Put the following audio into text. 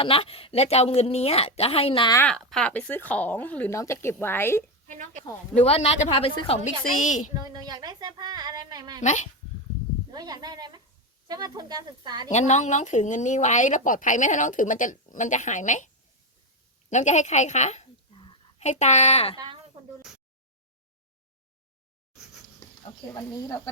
นะและจะเอาเงินเนี้ยจะให้น้าพาไปซื้อของหรือน้องจะเก็บไว้ ให้น้องเก็บของ หรือว่าน้าจะพาไปซื้อของบิ๊กซี หนูอยากได้เสื้อผ้าอะไรใหม่ๆ ไหม หนูอยากได้อะไรไหมฉันมาทุนการศึกษาดีกว่า งั้นน้องน้องถือเงินนี้ไว้แล้วปลอดภัยไหมถ้าน้องถือมันจะหายไหมน้องจะให้ใครคะ ให้ตา ตาเป็นคนดู โอเค วันนี้เราก็